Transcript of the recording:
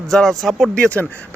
যারা সাপোর্ট দিয়েছেন।